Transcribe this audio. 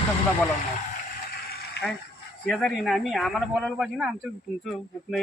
सुद्धा बोलावलं नाही. काय शेजारी ना आम्ही, आम्हाला बोलायला पाहिजे ना आमचं तुमचं दुखणं.